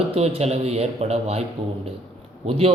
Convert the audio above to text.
மருத்துவ செலவு ஏற்பட வாய்ப்பு உண்டு.